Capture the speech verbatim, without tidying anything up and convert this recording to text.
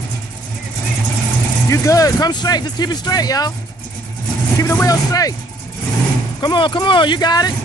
You good. Come straight. Just keep it straight, y'all. Keep the wheel straight. Come on, come on. You got it.